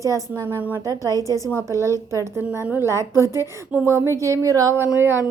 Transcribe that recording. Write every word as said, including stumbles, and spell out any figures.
చేస్తున్నాను అనమాట. ట్రై చేసి మా పిల్లలకి పెడుతున్నాను, లేకపోతే మా మమ్మీకి ఏమీ రావని.